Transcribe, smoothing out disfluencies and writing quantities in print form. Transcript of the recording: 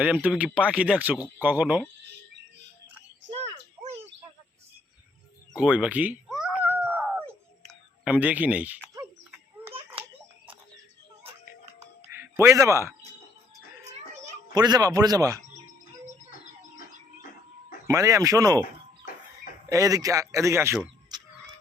মারিয়াম, তুমি কি পাখি দেখছো কখনো? কই পাখি? আমি দেখি নাই। পড়ে যাবা, পড়ে যাবা, পড়ে যাবা। মারিয়াম শোনো, এদিকে এদিকে আসো।